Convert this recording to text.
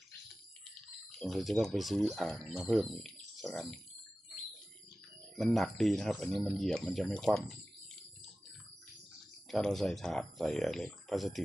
สงสัยจะต้องไปซื้ออ่างมาเพิ่มอีกสักอัน มันหนักดีนะครับ อันนี้มันเหยียบมันจะไม่คว่ำ ถ้าเราใส่ถาดใส่อะไรพลาสติก